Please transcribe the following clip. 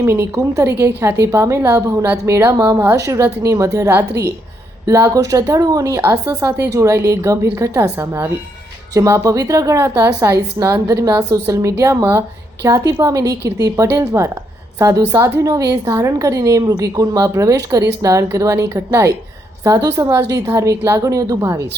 Mini Kumbh તરીકે ખ્યાતિ પામેલા ભવનાથ મેળામાં મહાશિવરાત્રિની મધ્યરાત્રિએ લાખો શ્રદ્ધાળુઓની આસ્થા સાથે જોડાયેલી એક ગંભીર ઘટના સામે આવી, જેમાં પવિત્ર ગણાતા શાહી સ્નાન દરમિયાન સોશિયલ મીડિયામાં ખ્યાતિ પામેલી કીર્તિ પટેલ દ્વારા સાધુ સાધ્વીનો વેશ ધારણ કરીને મૃગીકુંડમાં પ્રવેશ કરી સ્નાન કરવાની ઘટનાએ સાધુ સમાજની ધાર્મિક લાગણીઓ દુભાવી છે.